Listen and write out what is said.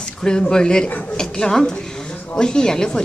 Klubb eller et eller annet. Og hele.